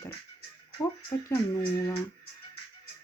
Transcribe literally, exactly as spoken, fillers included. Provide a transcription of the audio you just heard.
Хоп, потягнула.